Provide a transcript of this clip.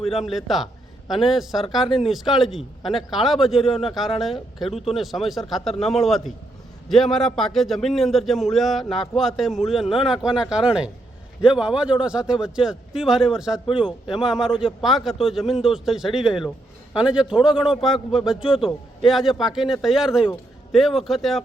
વિરામ લેતા અને સરકારની નિષ્કાળજી અને કાળાબજારીઓના કારણે ખેડૂતોને સમયસર ખાતર ન મળવાથી જે અમારા પાકે જમીનની અંદર જે મૂળિયા નાખવા હતા એ મૂળિયા ન નાખવાના કારણે જે વાવાઝોડા સાથે વચ્ચે અતિભારે વરસાદ પડ્યો, એમાં અમારો જે પાક હતો એ જમીન દોસ્ત થઈ સડી ગયેલો અને જે થોડો ઘણો પાક બચ્યો હતો એ આજે પાકીને તૈયાર થયો. તે વખતે આ